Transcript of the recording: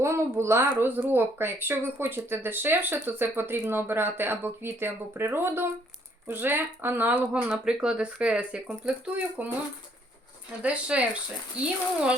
Була розробка. Якщо ви хочете дешевше, то це потрібно обирати або квіти, або природу. Вже аналогом, наприклад, СХС я комплектую, кому дешевше. І можна.